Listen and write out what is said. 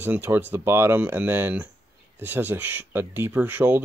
Towards the bottom, and then this has a deeper shoulder.